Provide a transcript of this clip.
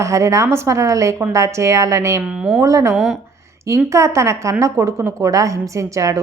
హరినామస్మరణ లేకుండా చేయాలనే మూలను ఇంకా తన కన్న కొడుకును కూడా హింసించాడు.